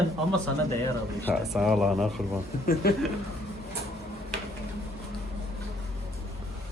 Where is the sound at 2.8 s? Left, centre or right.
Left.